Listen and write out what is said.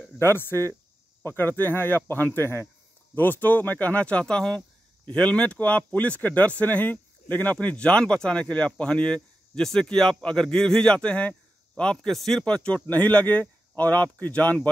डर से पकड़ते हैं या पहनते हैं। दोस्तों, मैं कहना चाहता हूं कि हेलमेट को आप पुलिस के डर से नहीं, लेकिन अपनी जान बचाने के लिए आप पहनिए, जिससे कि आप अगर गिर भी जाते हैं तो आपके सिर पर चोट नहीं लगे और आपकी जान।